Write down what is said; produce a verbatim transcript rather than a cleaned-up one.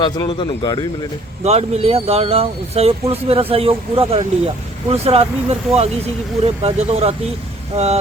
پرشاسن ولوں تہانوں گارڈ وی ملے نیں؟ گارڈ ملے آ، گارڈاں سہیوگ، پولیس میرا سہیوگ پورا کرن دی آ۔ پولیس رات وی میرے کول آ گئی سی کہ پورے ا، جدوں راتی۔ ا،